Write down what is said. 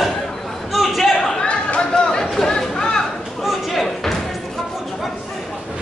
Nu, German! Nu, German! Ești un caput.